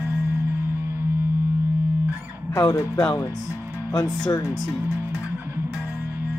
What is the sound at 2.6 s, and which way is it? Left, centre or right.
Speech, left.